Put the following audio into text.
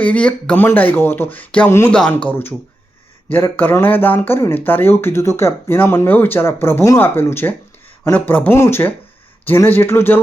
એવી એક ઘમંડ આવી ગયો હતો કે આ હું દાન કરું છું. જ્યારે કર્ણએ દાન કર્યું ને ત્યારે એવું કીધું હતું કે એના મનમાં એવું વિચાર, પ્રભુનું આપેલું છે અને પ્રભુનું છે, જેને જેટલું જરૂર.